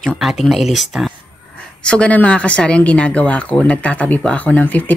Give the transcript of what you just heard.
Yung ating nailista. So ganun mga kasari ang ginagawa ko. Nagtatabi po ako ng 50